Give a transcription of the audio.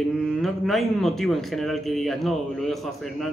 No hay un motivo en general que digas, no, lo dejo a Fernando.